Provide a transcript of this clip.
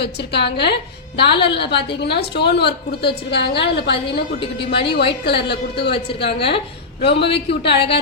வச்சிருக்காங்க. டாலர்ல பார்த்தீங்கன்னா stone work கொடுத்து வச்சிருக்காங்க. அதில் பார்த்தீங்கன்னா குட்டி குட்டி மணி ஒயிட் கலர்ல கொடுத்து வச்சிருக்காங்க. ரொம்பவே க்யூட்டாக அழகாக.